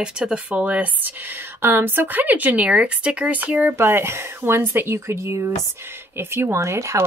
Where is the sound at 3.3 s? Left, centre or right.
Right.